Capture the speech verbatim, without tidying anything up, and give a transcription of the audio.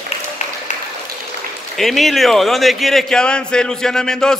Emilio, ¿dónde quieres que avance Luciana Mendoza?